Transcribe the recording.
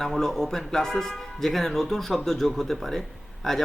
নাম হলো open classes, যেখানে নতুন শব্দ যোগ হতে পারে।